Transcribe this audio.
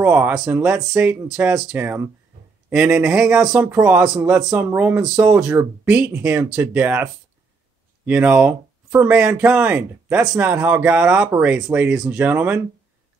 Cross and let Satan test him, and then hang on some cross and let some Roman soldier beat him to death, you know, for mankind. That's not how God operates, ladies and gentlemen.